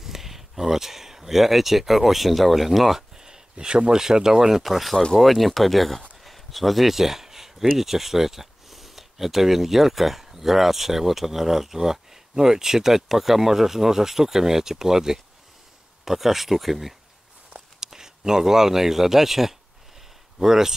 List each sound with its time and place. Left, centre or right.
0.0 s speech: centre
3.5 s speech: right
4.6 s speech: centre
6.2 s a sound: centre
7.7 s speech: centre
17.7 s speech: centre